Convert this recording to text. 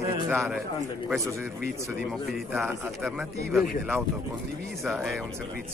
Utilizzare questo servizio di mobilità alternativa, quindi l'auto condivisa è un servizio.